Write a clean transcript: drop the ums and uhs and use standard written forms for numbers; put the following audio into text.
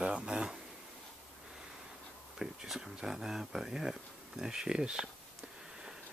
Out now. But it just comes out now, but yeah, there she is.